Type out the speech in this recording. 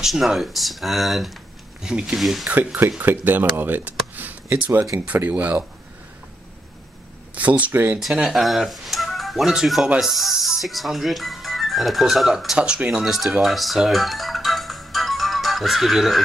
TouchNote, and let me give you a quick demo of it. It's working pretty well. Full screen, 10, 1024 by 600, and of course I've got touchscreen on this device, so let's give you a little